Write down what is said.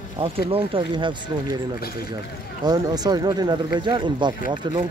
After a long time we have snow here in Azerbaijan. Oh, no, sorry, not in Azerbaijan, in Baku. After a long